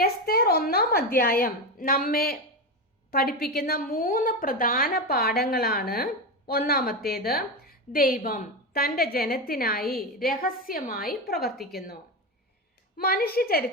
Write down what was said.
എസ്തേർ ഒന്നാം അധ്യായം നമ്മെ പഠിപ്പിക്കുന്ന മൂന്ന് പ്രധാന പാഠങ്ങളാണ്. ഒന്നാമത്തേത്, ദൈവം തന്റെ ജനത്തിനായി രഹസ്യമായി പ്രവർത്തിക്കുന്നു. മനുഷ്യ.